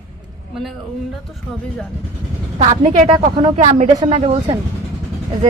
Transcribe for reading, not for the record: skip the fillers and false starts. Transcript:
মানে ওনারা তো সবই জানে। তা আপনি কি এটা কখনো কি মিডিয়ার সামনে আগে বলছেন যে?